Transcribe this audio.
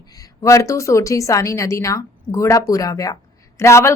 વર્તુસોરથી સાની નદીના ઘોડાપૂર આવ્યા. રાવલ.